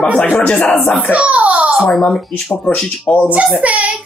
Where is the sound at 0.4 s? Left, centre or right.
Left.